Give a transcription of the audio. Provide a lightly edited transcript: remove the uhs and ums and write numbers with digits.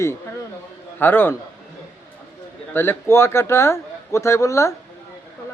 হারুন। তাহলে কুয়াকাটা কোথায় বললা?